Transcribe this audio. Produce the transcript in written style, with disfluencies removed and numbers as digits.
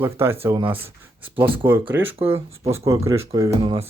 Комплектація у нас з плоскою кришкою. З плоскою кришкою він у нас.